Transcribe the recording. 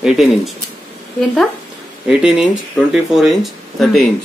18 inch. ఎంత? 18 inch, 24 inch, 30 inch.